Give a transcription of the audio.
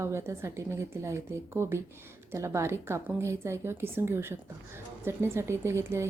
पाहूया. त्यासाठी मी घेतलेला आहे ते कोबी, त्याला बारीक कापून घ्यायचा आहे किंवा किसून घेऊ शकता. चटणीसाठी इथे घेतलेले.